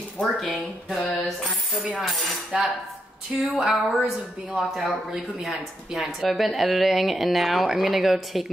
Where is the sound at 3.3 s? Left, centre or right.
Right.